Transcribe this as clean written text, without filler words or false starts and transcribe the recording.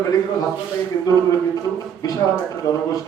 Medical college হাসপাতালকে কেন্দ্র করে কিন্তু বিশাল একটা জনগোষ্ঠী।